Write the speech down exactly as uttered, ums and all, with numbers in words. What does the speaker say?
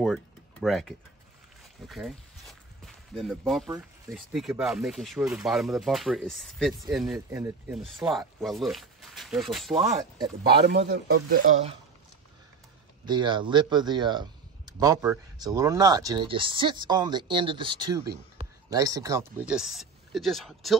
Bracket. Okay. Then the bumper, they speak about making sure the bottom of the bumper is fits in the, in the, in the slot. Well, look, there's a slot at the bottom of the, of the, uh, the uh, lip of the uh, bumper. It's a little notch, and it just sits on the end of this tubing, nice and comfortable. It just, it just tilts.